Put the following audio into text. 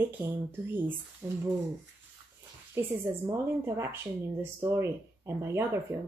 They came to hiss and boo. This is a small interruption in the story and biography of